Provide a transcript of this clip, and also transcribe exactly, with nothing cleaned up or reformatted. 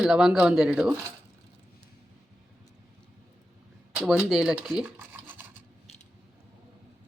ಲವಂಗ ಒಂದೆರಡು, ಒಂದು ಏಲಕ್ಕಿ.